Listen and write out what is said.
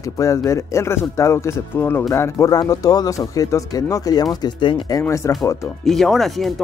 Que puedas ver el resultado que se pudo lograr borrando todos los objetos que no queríamos que estén en nuestra foto. Y ahora sí, entonces